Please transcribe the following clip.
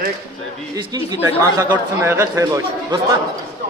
Իսկ ինչ գիտեք, հանցագործություն է եղել, թե ոչ։ Վստահ։